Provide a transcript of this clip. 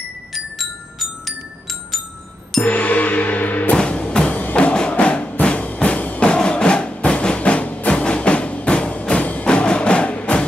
(no speech)